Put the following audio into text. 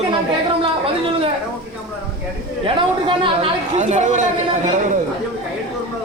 நான் கேக்குறோம்ல, பதில் சொல்லுங்க. இடம் விட்டுருக்காங்கன்னா நாளைக்கு கிழிச்சு போட மாட்டாங்க. நிறைவேறாது.